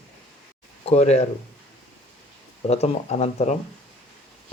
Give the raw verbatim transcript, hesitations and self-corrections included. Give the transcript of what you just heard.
కోరారు. వ్రతం అనంతరం.